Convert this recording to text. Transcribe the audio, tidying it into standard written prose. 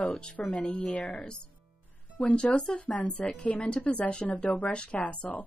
Coach for many years. When Joseph Mensik came into possession of Dobrush Castle,